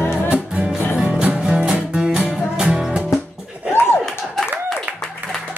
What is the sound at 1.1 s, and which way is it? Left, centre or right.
Music, centre.